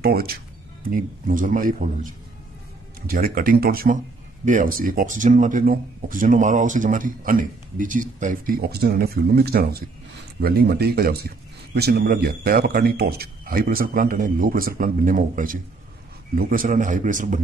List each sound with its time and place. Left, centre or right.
0.0 s speech: right